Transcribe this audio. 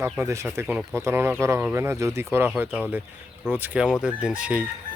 আপনাদের সাথে কোনো প্রতারণা করা হবে না। যদি করা হয় তাহলে রোজ কিয়ামতের দিন সেই